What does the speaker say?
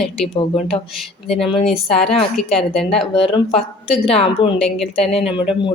ഞെട്ടിപ്പോകും കേട്ടോ. ഇത് നമ്മൾ നിസ്സാരമാക്കി കരുതണ്ട. വെറും 10 ഗ്രാമ്പു ഉണ്ടെങ്കിൽ തന്നെ നമ്മുടെ